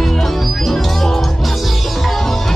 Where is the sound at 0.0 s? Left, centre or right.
Centre.